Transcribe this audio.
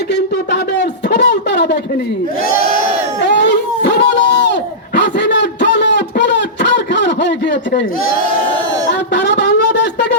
কিন্তু তাদের সবল তারা দেখেনি। এই সবলে হাসিনার জলে পুরো ছারখার হয়ে গিয়েছে। আর তারা বাংলাদেশ থেকে।